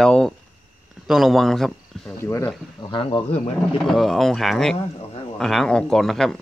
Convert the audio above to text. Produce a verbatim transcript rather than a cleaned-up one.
เรา ต้องระวังนะครับ กินไว้เด้อเอาหางออกคือเหมือน เออเอาหางให้ เอาหางออก เอาหางออกก่อนนะครับ